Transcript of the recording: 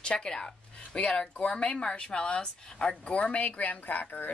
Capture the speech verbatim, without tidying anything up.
Check it out. We got our gourmet marshmallows, our gourmet graham crackers.